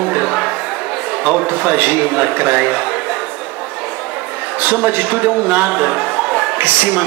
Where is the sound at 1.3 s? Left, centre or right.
Right.